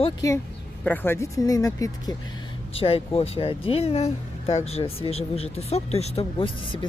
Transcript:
Соки, прохладительные напитки, чай, кофе отдельно, также свежевыжатый сок, то есть чтобы гости себе